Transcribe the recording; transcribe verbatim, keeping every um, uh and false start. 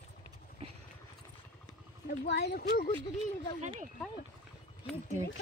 देख।